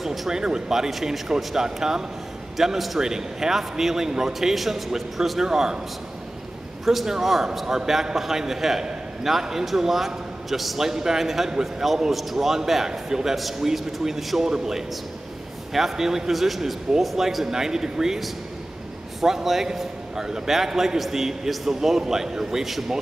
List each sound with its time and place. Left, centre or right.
0.0 s speech: centre
0.3 s a man's voice: centre
5.5 s a man's voice: centre
6.9 s a man's voice: centre
17.5 s a man's voice: centre
19.2 s a man's voice: centre